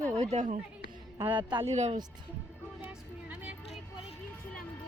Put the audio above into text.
ওই দেখো আর তালির অবস্থা। আমি এখনই পরে গিয়েছিলাম।